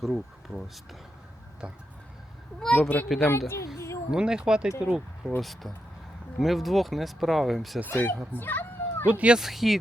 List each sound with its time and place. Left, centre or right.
0.0 s speech: centre
1.6 s speech: centre
2.6 s speech: centre
3.3 s speech: left
4.1 s speech: centre
5.4 s speech: centre
7.9 s speech: left
8.4 s cat: left
9.1 s speech: centre
9.4 s speech: centre